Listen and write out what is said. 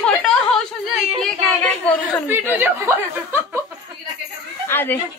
Photo ହଉଛନ୍ ଯେ କିଏ କାଁ କାଁ କରୁଛନ୍। ଆରେ।